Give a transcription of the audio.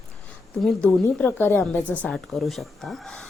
तुम्ही दोन्ही प्रकारे आंब्याचं साठ करू शकता.